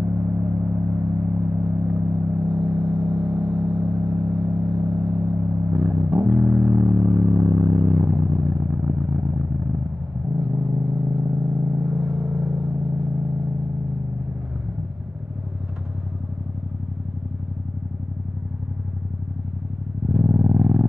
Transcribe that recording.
(no speech)